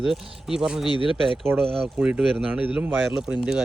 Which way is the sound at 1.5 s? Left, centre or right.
Right.